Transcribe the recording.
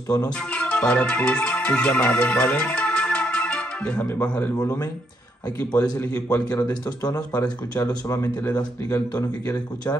Tonos para tus llamadas, ¿vale? Déjame bajar el volumen. Aquí puedes elegir cualquiera de estos tonos para escucharlo. Solamente le das clic al tono que quieres escuchar.